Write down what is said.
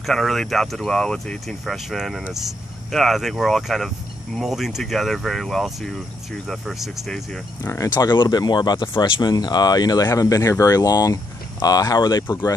Kind of really adapted well with the 18 freshmen, and it's, yeah, I think we're all kind of molding together very well through the first 6 days here. All right, and talk a little bit more about the freshmen. You know, they haven't been here very long. How are they progressing?